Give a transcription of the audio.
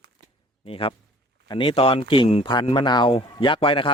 นี่ครับ อันนี้ตอนกิ่งพันธุ์มะนาวยักษ์ไว้นะครับ